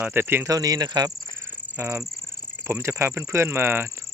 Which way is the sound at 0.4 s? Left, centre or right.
Right.